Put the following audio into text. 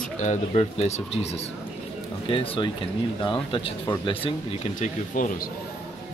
The birthplace of Jesus. Okay, so you can kneel down, touch it for blessing, you can take your photos.